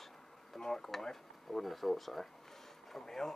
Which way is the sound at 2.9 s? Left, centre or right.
Centre.